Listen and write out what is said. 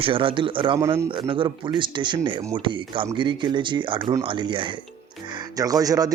शहरातील रामानंद नगर पोलीस स्टेशनने मोठी कामगिरी केल्याची आढळून आलेली आहे. जळगाव शहरातील.